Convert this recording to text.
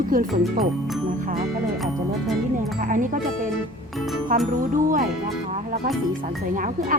คืนฝนตกนะคะ ก็เลยอาจจะเลอะเทอะนิดนึงนะคะ อันนี้ก็จะเป็น ความรู้ด้วยนะคะ แล้วก็สีสันสวยงามก็คือ